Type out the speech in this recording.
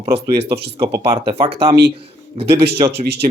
Prostu jest to wszystko poparte faktami. Gdybyście oczywiście